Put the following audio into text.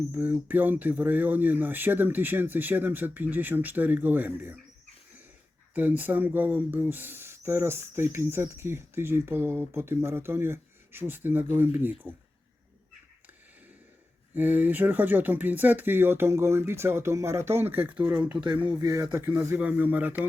Był piąty w rejonie na 7754 gołębie. Ten sam gołąb był teraz z tej 500 tydzień po tym maratonie, szósty na gołębniku. Jeżeli chodzi o tą 500 i o tą gołębicę, o tą maratonkę, którą tutaj mówię, ja tak nazywam ją maratonką.